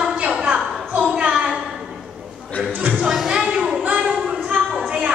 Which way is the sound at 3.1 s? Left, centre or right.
Centre.